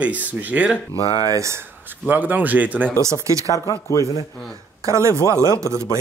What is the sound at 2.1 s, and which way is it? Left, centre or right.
Speech, right.